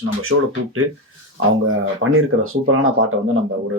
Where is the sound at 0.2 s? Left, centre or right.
Right.